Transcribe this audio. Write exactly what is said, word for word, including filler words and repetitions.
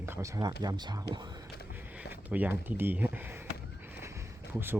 เขาสลักยามเช้า ตัวอย่างที่ดีฮะ ผู้สูง